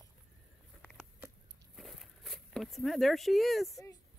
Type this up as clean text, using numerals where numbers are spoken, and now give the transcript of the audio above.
What's the matter? There she is.